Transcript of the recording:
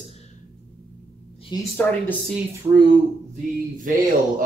He's starting to see through the veil